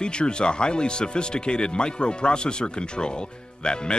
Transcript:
Features a highly sophisticated microprocessor control that measures.